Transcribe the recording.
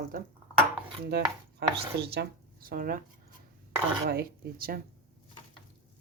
Aldım. Bunu da karıştıracağım. Sonra tabağa ekleyeceğim.